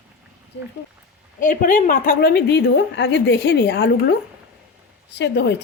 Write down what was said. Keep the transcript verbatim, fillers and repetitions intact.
এরপরে মাথাগুলো আমি দিয়ে দেবো। আগে দেখে নিই আলুগুলো সেদ্ধ হয়েছে।